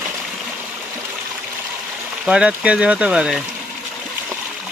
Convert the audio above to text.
কয়টা কেজি হতে পারে?